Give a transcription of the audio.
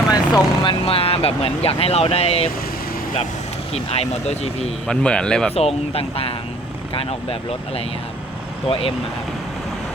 มันทรงมันมาแบบเหมือนอยากให้เราได้ แบบกลิ่นไอ MotoGP มันเหมือนเลยแบบ ทรงต่างๆ การออกแบบรถอะไรเงี้ยครับ ตัว M อะครับ